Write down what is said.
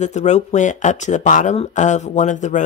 That the rope went up to the bottom of one of the